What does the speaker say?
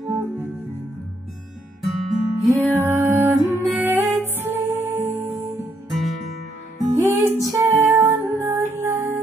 Ja, nett slik, ikkje.